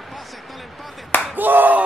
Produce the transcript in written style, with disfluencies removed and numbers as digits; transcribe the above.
Gol!